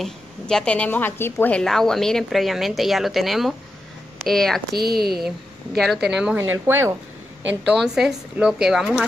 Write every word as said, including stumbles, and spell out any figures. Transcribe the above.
Ya tenemos aquí pues el agua, miren, previamente ya lo tenemos, eh, aquí ya lo tenemos en el juego. Entonces lo que vamos a